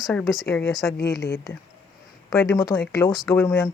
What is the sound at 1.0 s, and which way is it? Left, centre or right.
Speech, left.